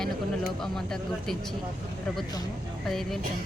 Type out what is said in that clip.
ఆయనకున్న లోపం అంతా గుర్తించి ప్రభుత్వము 15,000.